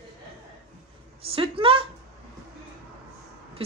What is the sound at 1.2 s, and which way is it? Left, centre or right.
Speech, centre.